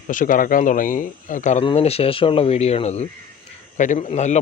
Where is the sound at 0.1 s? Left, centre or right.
Left.